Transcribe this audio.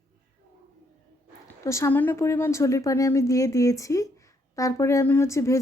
তো সামান্য পরিমাণ ঝোলের পানি আমি দিয়ে দিয়েছি। তারপরে আমি হচ্ছে ভেজে